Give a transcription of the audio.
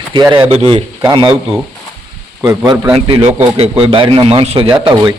ત્યારે આ બધું કામ આવતું. કોઈ પરપ્રાંતિ લોકો કે કોઈ બહારના માણસો જતા હોય.